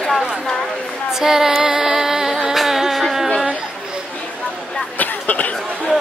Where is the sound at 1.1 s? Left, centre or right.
Centre.